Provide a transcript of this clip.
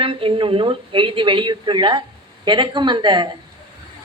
என்னும் நூல் எழுதி வெளியிட்டுள்ளார். எனக்கும் அந்த